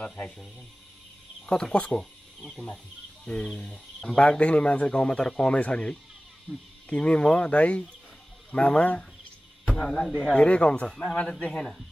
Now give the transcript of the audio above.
कता कसको? ए बाघ देख्ने मान्छे गाउँमा तर कमै छ नि है। तिमी, म, दाइ, मामा धेरै कम छ। मामाले देखेन।